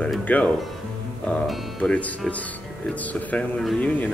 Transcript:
Let it go. But it's a family reunion.